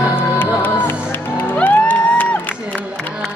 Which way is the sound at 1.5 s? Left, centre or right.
Left.